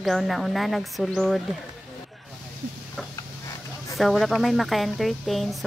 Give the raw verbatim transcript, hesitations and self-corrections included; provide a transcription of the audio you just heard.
Gauna-una nagsulod. So wala pa may maka-entertain. So